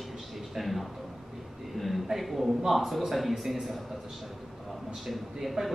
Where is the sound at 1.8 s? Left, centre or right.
Centre.